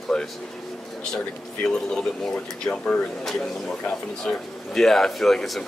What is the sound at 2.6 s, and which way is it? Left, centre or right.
Speech, centre.